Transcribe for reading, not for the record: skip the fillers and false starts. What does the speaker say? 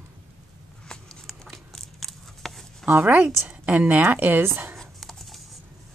All right, and that is